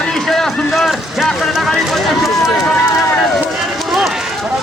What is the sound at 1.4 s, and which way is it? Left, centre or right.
Run, centre.